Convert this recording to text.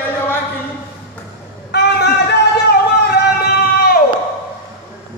Ẹyọ wá kí yín. Ọmọdé owó rẹ̀ mọ́.